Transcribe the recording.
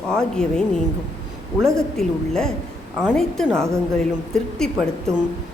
ஆகியவை நீங்கும். உலகத்தில் உள்ள அனைத்து நாகங்களிலும் திருப்திப்படுத்தும்.